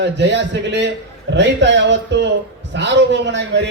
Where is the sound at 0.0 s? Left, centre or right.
Right.